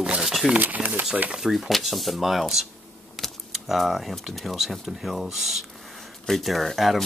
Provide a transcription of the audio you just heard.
1 or 2, and it's like 3 point something miles. Hampton Hills, right there. Adam.